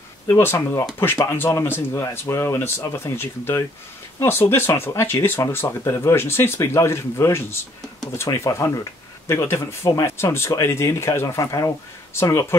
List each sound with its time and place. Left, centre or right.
0.3 s speech: left
9.3 s speech: left